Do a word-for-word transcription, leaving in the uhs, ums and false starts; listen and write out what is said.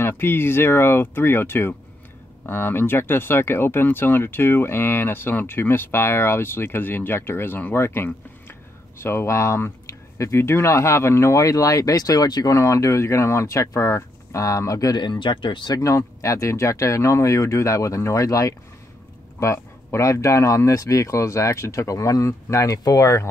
And a P zero three oh two. Um, injector circuit open, cylinder two, and a cylinder two misfire, obviously because the injector isn't working. So um, if you do not have a Noid light, basically what you're gonna wanna do is you're gonna wanna check for um, a good injector signal at the injector. Normally you would do that with a Noid light, but what I've done on this vehicle is I actually took a one ninety-four.